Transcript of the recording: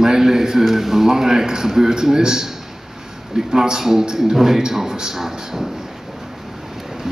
Mijn leven belangrijke gebeurtenis die plaatsvond in de Beethovenstraat.